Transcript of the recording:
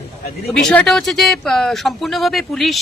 বিষয়টা হচ্ছে যে সম্পূর্ণভাবে পুলিশ।